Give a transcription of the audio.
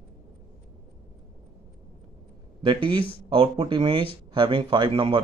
That is output image having 5 number.